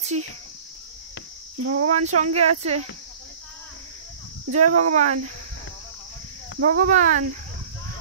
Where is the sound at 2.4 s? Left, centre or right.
Centre.